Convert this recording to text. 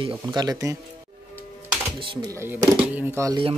Open कर लेते हैं। बिस्मिल्लाह, ये बैटरी निकाल ली हमने।